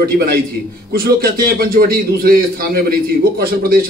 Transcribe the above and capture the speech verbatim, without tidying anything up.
बनाई थी। कुछ लोग कहते हैं पंचवटी दूसरे स्थान में बनी थी, वो कौशल प्रदेश।